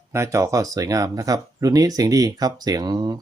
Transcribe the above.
หน้าจอก็สวยงามนะครับ รุ่นนี้เสียงดีครับเสียง